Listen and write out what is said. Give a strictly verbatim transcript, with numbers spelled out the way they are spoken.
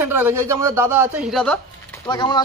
Centre. এই যে আমাদের দাদা আছে, হীরাদা, দাদা কেমন?